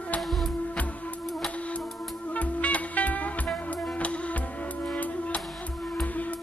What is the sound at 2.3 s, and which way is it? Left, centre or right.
Music, left.